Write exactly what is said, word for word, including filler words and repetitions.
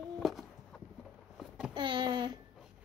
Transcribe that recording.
Uh.